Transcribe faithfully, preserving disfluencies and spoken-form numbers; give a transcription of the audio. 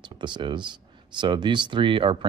That's what this is. So these three are printed.